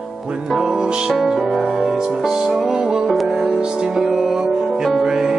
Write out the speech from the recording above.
When oceans rise, my soul will rest in your embrace.